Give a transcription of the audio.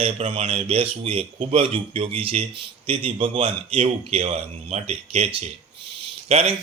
એ પ્રમાણે બેસવું એ ખૂબ જ ઉપયોગી છે. તેથી ભગવાન એવું કહેવાનું માટે કહે છે, કારણ.